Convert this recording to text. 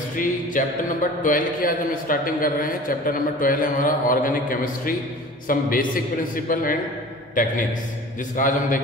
Chemistry chapter number 12 की आज हम स्टार्टिंग कर रहे हैं। चैप्टर नंबर 12 है हमारा organic chemistry some basic principle and techniques, जिसका आज हम।